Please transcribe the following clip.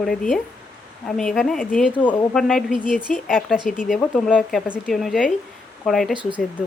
করে দিয়ে আমি এখানে যেহেতু ওভারনাইট ভিজিয়েছি একটা সিটি দেবো, তোমরা ক্যাপাসিটি অনুযায়ী কড়াইটা সুসেদ্ধ।